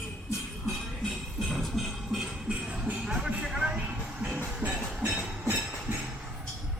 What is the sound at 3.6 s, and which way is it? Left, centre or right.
Music, right.